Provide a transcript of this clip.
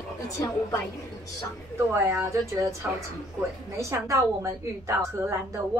1500元以上。对啊，就觉得超级贵。没想到我们遇到荷兰的。